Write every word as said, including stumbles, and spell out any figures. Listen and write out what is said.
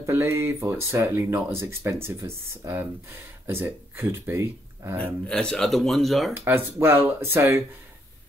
Believe, or it's certainly not as expensive as um, as it could be. Um, As other ones are? As well, so.